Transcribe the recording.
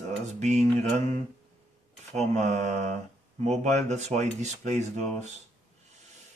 As being run from a mobile, that's why it displays those.